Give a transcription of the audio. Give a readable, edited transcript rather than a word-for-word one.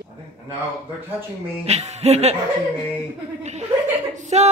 No, they're touching me. They're touching me. So.